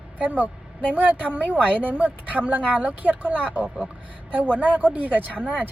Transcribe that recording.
แฟนบอกในเมื่อทำไม่ไหวในเมื่อทำงานแล้วเครียดก็ลาออกหรอกแต่หัวหน้าก็ดีกับฉันน่ะ